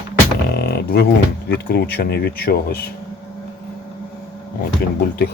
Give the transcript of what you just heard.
Двигун відкручений від чогось. От він.